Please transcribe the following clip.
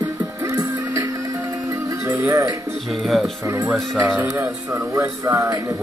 J Hatch. J Hatch from the west side. J Hatch from the west side, nigga.